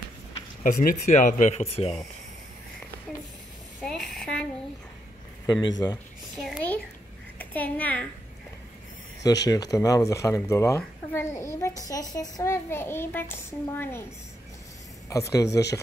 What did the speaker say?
אז מי ציירת ואיפה ציירת? זה חני. ומי זה? שירי קטנה. זה שיר קטנה וזה חני גדולה? אבל היא בת 16 והיא בת 8. אז כאילו זה.